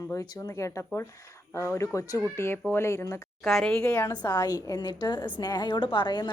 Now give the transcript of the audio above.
സംഭവിച്ചു എന്ന് കേട്ടപ്പോൾ ഒരു കൊച്ചുകുട്ടിയെ പോലെ ഇരുന്ന് കരയുകയാണ് സായി. എന്നിട്ട് സ്നേഹയോട് പറയുന്നുണ്ട്.